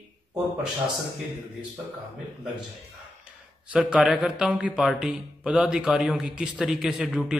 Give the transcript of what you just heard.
और प्रशासन के निर्देश पर काम में लग जाएगा। सर, कार्यकर्ताओं की पार्टी, पदाधिकारियों की किस तरीके से ड्यूटी?